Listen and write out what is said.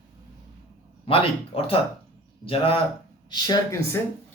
মালিক অর্থাৎ যারা শেয়ার কিনছে।